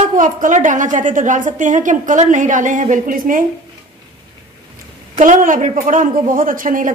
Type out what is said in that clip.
को आप कलर डालना चाहते हैं तो डाल सकते हैं, कि हम कलर नहीं डाले हैं बिल्कुल इसमें। कलर वाला ब्रेड पकौड़ा हमको बहुत अच्छा नहीं लगता।